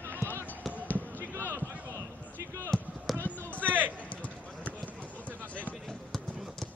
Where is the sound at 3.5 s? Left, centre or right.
Right.